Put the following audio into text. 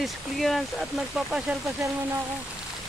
Clearance at nagpapasyal-pasyal muna ako.